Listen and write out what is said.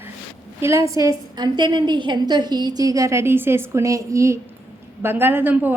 ఇలా అంతేనండి, ఎంతో ఈజీగా రెడీ చేసుకునే ఈ బంగాళాదుంప.